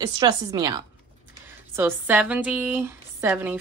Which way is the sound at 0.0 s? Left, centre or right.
Centre.